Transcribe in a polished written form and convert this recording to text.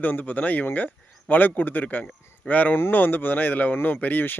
வந்து பார்த்தீங்கன்னா இவங்க வழக்கு கொடுத்துருக்காங்க. வேறு ஒன்றும் வந்து பார்த்தீங்கன்னா இதில் ஒன்றும் பெரிய விஷயம்.